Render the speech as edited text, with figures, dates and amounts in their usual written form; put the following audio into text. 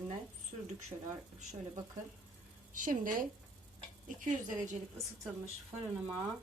Sürdük şöyle, şöyle bakın. Şimdi 200 derecelik ısıtılmış fırınıma.